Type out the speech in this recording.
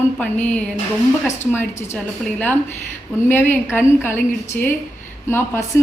பண்ணி எனக்கு ரொம்ப கஷ்டமாயிடுச்சு செல்ல பிள்ளைங்களா. உண்மையாகவே என் கண் கலங்கிடுச்சு. அம்மா பசங்க.